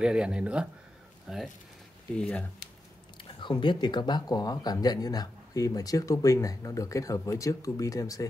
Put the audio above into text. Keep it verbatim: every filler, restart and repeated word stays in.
Đèn này nữa. Đấy. Thì không biết thì các bác có cảm nhận như nào khi mà chiếc turbine này nó được kết hợp với chiếc turbine em xê.